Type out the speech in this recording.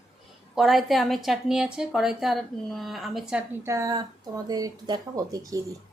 কড়াইতে আমের চাটনি আছে, কড়াইতে আর আমের চাটনিটা তোমাদের একটু দেখাবো, দেখিয়ে দিই।